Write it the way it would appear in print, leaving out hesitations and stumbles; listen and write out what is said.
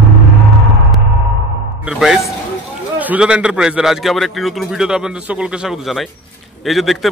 Enterprise, সুজাত এন্টারপ্রাইজের আজকে আবার একটি নতুন ভিডিওতে আপনাদের সকলকে স্বাগত জানাই। এই যে দেখতে